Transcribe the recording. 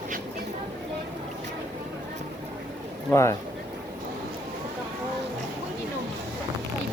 Why?